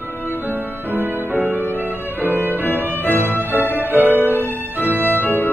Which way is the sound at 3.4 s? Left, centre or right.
Right.